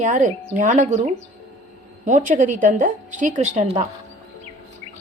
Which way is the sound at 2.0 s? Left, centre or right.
Right.